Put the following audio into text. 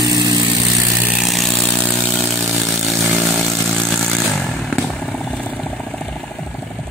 (no speech)